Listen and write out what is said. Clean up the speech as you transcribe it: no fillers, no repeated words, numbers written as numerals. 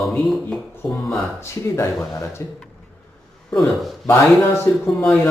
2,7이다 이거야. 알았지? 그러면 마이너스 1,2랑.